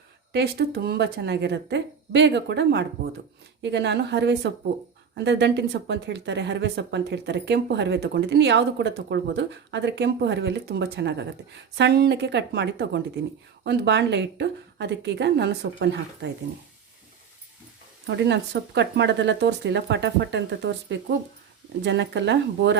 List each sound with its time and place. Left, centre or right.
0.3 s speech: right
18.0 s speech: right